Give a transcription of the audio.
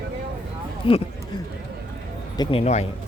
เด็กน้อยๆ